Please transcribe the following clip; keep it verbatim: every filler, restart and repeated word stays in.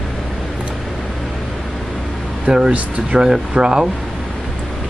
There is the Dryad Brow.